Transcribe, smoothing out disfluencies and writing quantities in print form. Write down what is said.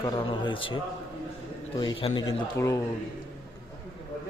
করানো হয়েছে। তো এখানে কিন্তু পুরো।